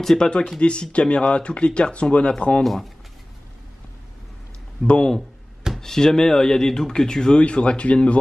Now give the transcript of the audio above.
C'est pas toi qui décide, caméra, toutes les cartes sont bonnes à prendre. Bon, si jamais il y a des doubles que tu veux, il faudra que tu viennes me voir.